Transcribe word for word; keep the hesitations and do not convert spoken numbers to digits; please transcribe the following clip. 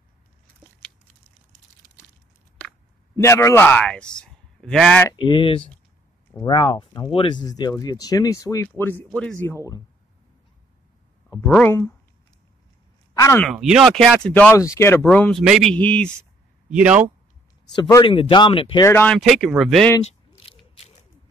Never lies. That is Ralph. Now, what is his deal? Is he a chimney sweep? What is he, what is he holding? A broom? I don't know. You know how cats and dogs are scared of brooms? Maybe he's, you know, subverting the dominant paradigm, taking revenge.